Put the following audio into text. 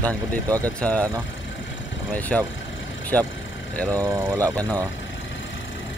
Ko dito agad sa ano, sa may shop. Pero wala pa no.